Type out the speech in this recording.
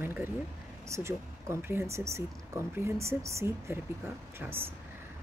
करिए Sujok comprehensive seed therapy का class.